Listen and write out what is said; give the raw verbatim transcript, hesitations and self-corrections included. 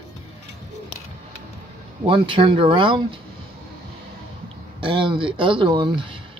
One turned around and the other one.